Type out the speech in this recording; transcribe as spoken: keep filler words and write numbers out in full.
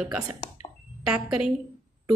हल्का सा टैप करेंगे।